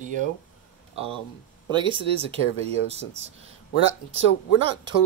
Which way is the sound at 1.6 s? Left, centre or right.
Centre.